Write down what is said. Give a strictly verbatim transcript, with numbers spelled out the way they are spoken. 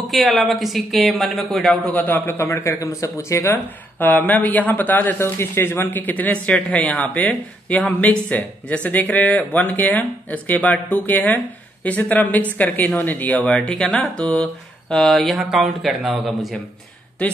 के अलावा किसी के मन में कोई डाउट होगा तो आप लोग कमेंट करके मुझसे पूछिएगा। मैं अब यहाँ बता देता हूँ कि स्टेज वन के कितने सेट है। यहाँ पे यहाँ मिक्स है, जैसे देख रहे हैं वन के हैं, इसके बाद टू के हैं, इसी तरह मिक्स करके इन्होंने दिया हुआ है, ठीक है ना। तो यहाँ काउंट करना होगा मुझे। तो।